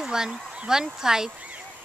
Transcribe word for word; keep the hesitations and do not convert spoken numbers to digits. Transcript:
One one five.